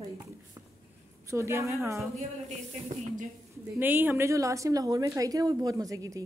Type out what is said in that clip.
सऊदीया में। हाँ, नहीं, हमने जो लास्ट टाइम लाहौर में खाई थी ना, वो बहुत मज़े की थी।